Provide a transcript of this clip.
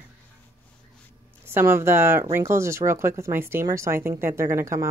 Some of the wrinkles just real quick with my steamer, so I think that they're going to come out.